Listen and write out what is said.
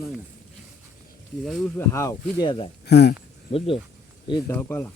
হাও কি দেওয়া যায়? হ্যাঁ। বুঝছো, এই দাও কলা।